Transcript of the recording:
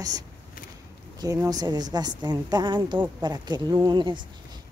Que no se desgasten tanto para que el lunes.